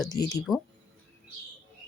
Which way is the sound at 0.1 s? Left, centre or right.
Centre.